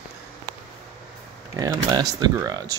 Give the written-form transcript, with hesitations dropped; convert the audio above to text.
And last, the garage.